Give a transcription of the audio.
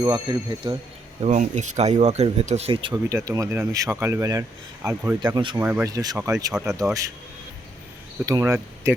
ওয়াকের ভেতর এবং স্কাই ওয়াকের ভেতর সেই ছবিটা তোমাদের আমি সকালবেলার, আর ঘড়িতে এখন সময় বাজছে সকাল 6:10। তো তোমরা।